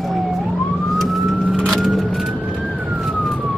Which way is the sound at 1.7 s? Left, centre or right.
Centre.